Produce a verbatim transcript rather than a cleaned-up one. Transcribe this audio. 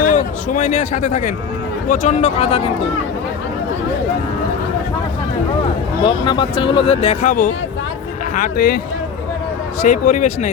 সময় নিয়ে সাথে থাকেন, প্রচন্ড কাদা কিন্তু। বকনা বাচ্চাগুলো যে দেখাবো হাটে সেই পরিবেশ নাই।